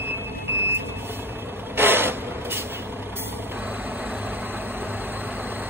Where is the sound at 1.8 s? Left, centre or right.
Right.